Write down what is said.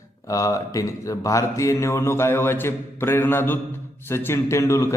Tennis. भारतीय निवडणूक आयोगाचे प्रेरणादूत सचिन तेंडुलकर.